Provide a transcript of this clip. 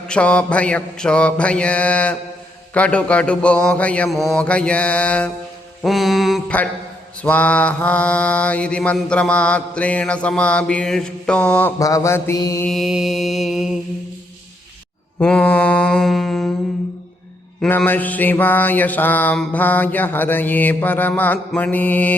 क्षोभय क्षोभय कटु कटु मोहय मोहय हुं फट् स्वाहा इति मन्त्रमात्रेण समाभीष्टो भवति। ॐ नमः शिवाय शाम्भाय हरये परमात्मने।